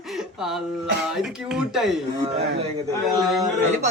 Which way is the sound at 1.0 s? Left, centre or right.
Centre.